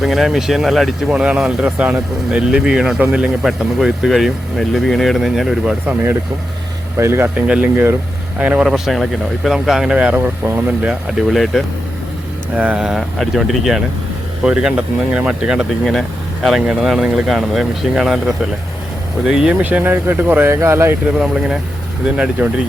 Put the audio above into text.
ഇങ്ങനെ മെഷീൻ നല്ല അടിച്ച് പോണത് കാണാൻ നല്ല രസമാണ്. ഇപ്പോൾ നെല്ല് വീണിട്ടൊന്നുമില്ലെങ്കിൽ പെട്ടെന്ന് കൊയ്ത്ത് കഴിയും. നെല്ല് വീണ് കിടന്നു കഴിഞ്ഞാൽ ഒരുപാട് സമയമെടുക്കും. അപ്പോൾ അതിൽ കട്ടയും കല്ലും കയറും, അങ്ങനെ കുറേ പ്രശ്നങ്ങളൊക്കെ ഉണ്ടാവും. ഇപ്പോൾ നമുക്ക് അങ്ങനെ വേറെ കുഴപ്പങ്ങളൊന്നുമില്ല, അടിപൊളിയായിട്ട് അടിച്ചുകൊണ്ടിരിക്കുകയാണ്. ഇപ്പോൾ ഒരു കണ്ടത്തുനിന്ന് ഇങ്ങനെ മറ്റു കണ്ടത്തേക്ക് ഇങ്ങനെ ഇറങ്ങണതാണ് നിങ്ങൾ കാണുന്നത്. മെഷീൻ കാണാൻ നല്ല രസമല്ലേ? ഇത് ഈ മെഷീനായിട്ട് കുറേ കാലമായിട്ട് ഇപ്പോൾ നമ്മളിങ്ങനെ ഇത് തന്നെ.